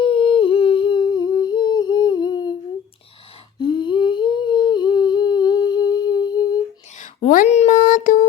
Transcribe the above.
ಒಂದ್ ಮಾತು.